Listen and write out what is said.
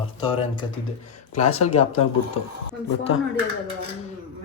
ಬರ್ತವ್ರೆ ಅನ್ಕೋತಿದ್ದೆ. ಕ್ಲಾಸಲ್ಲಿ ಗ್ಯಾಪ್ನಾಗ್ಬಿಡ್ತು ಗೊತ್ತಾ? ಹೊಡಿಯೋದಲ್ವಾ?